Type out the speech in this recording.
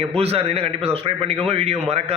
புதுசாக இருந்தீங்கன்னா கண்டிப்பாக சப்ஸ்கிரைப் பண்ணிக்கோங்க. வீடியோ மறக்காம.